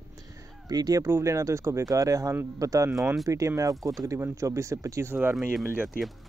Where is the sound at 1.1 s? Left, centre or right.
Right.